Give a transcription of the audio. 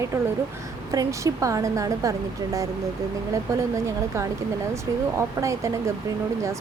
ആയിട്ടുള്ളൊരു ഫ്രണ്ട്ഷിപ്പാണെന്നാണ് പറഞ്ഞിട്ടുണ്ടായിരുന്നത്. നിങ്ങളെപ്പോലെ ഒന്നും ഞങ്ങൾ കാണിക്കുന്നില്ല. അത് ശ്രീതു ഓപ്പണായി തന്നെ ഗബ്രിനോടും.